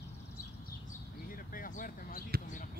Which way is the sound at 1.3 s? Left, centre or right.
Left.